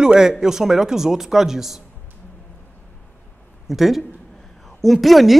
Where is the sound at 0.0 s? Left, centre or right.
Centre.